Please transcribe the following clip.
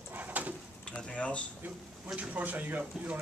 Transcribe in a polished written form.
Anything else? What's your post on, you don't